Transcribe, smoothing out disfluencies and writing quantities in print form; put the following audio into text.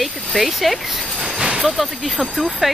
Naked Basics. Totdat ik die van Too Faced.